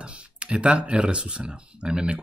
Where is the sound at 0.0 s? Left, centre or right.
Right.